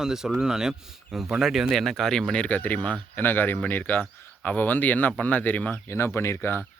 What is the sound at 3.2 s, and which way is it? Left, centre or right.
Speech, left.